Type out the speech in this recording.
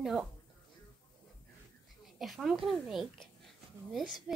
No. If I'm gonna make this video.